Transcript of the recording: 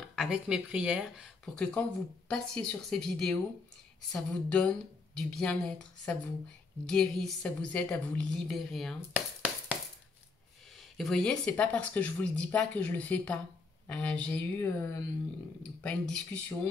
Avec mes prières, pour que quand vous passiez sur ces vidéos, ça vous donne du bien-être, ça vous guérisse, ça vous aide à vous libérer. Hein. Et vous voyez, c'est pas parce que je vous le dis pas que je le fais pas. J'ai eu, pas une discussion,